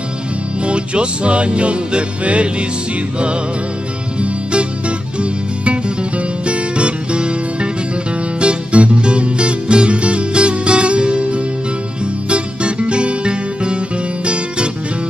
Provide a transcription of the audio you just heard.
muchos años de felicidad.